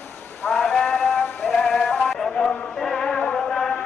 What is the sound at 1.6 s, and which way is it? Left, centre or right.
Music, centre.